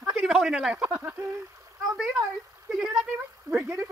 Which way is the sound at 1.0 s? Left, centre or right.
Right.